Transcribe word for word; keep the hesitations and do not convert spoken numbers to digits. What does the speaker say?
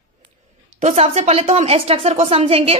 तो सबसे पहले तो हम स्ट्रक्चर को समझेंगे।